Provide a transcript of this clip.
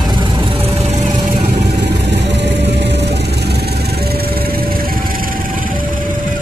(no speech)